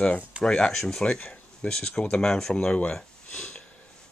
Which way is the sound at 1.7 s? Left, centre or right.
Centre.